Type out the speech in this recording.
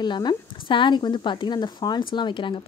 இல்லாமல் சாரீக்கு வந்து பார்த்திங்கன்னா அந்த ஃபால்ஸ்லாம் வைக்கிறாங்க.